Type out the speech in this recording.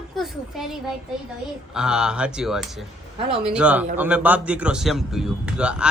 કુશું ફેરી ભાઈ તો ઈ તો ઈ. હા, સાચી વાત છે. હાલો, અમે નીકળીએ. જો અમે બાપ દીકરો same to you. જો.